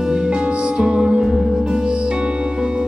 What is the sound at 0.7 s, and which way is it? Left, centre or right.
Music, centre.